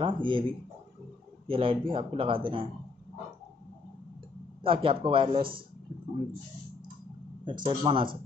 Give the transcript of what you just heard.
ये लाइट भी आपको लगा देना है ताकि आपको वायरलेस हेडसेट बना सके।